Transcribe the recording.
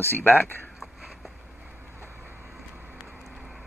The seat back.